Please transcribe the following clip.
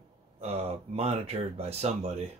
monitored by somebody.